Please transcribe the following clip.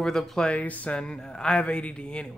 Over the place, and I have ADD anyway.